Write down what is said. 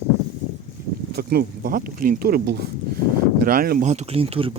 Так, ну, багато клієнтури було. Реально багато клієнтури було.